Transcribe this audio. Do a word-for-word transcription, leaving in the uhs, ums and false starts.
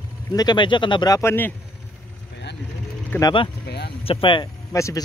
Ini kemeja kena berapa nih? Cepean itu. Kenapa? Cepean. Cepet. Masih bisa.